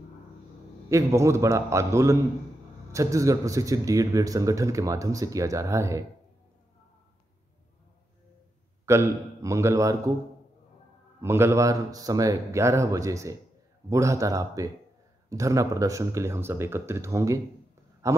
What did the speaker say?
एक बहुत बड़ा आंदोलन छत्तीसगढ़ प्रशिक्षित डीएड बीएड संगठन के माध्यम से किया जा रहा है। कल मंगलवार को, मंगलवार समय 11 बजे से बूढ़ा तालाब पे धरना प्रदर्शन के लिए हम सब एकत्रित होंगे।